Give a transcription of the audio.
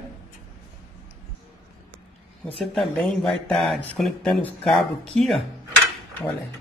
Você também vai estar desconectando os cabos aqui, ó. Olha.